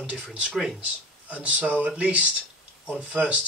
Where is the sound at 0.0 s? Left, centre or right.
Right.